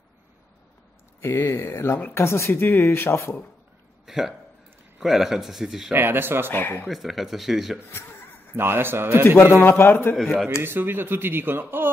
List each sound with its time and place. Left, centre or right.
1.2 s speech: left
4.0 s a sound: centre
5.0 s speech: centre
5.9 s speech: right
6.5 s a man's voice: left
6.9 s speech: centre
7.9 s chuckle: left
8.5 s speech: right
9.6 s a man's voice: left
10.1 s speech: centre
10.6 s speech: right